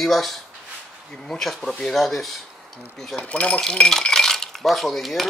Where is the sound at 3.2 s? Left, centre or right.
Left.